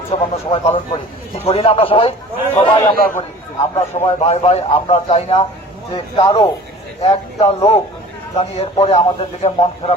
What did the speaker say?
উৎসব আমরা সবাই পালন করি। কি করি না আমরা সবাই? সবাই আমরা করি। আমরা সবাই ভাই ভাই। আমরা চাই না যে কারো একটা লোক জানি এরপরে আমাদের দিকে মন খারাপ।